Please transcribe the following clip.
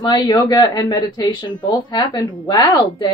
My yoga and meditation both happened while